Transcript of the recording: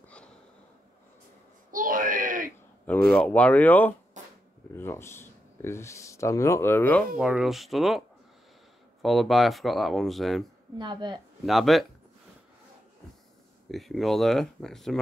And we've got Wario. He's standing up. There we go. Wario stood up. Followed by, I forgot that one's name. Nabbit. Nabbit. You can go there next to